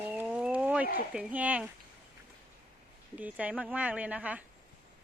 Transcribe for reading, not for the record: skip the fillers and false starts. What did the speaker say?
ยคิดถึงแห้ง ดีใจมาก ๆ เลยนะคะ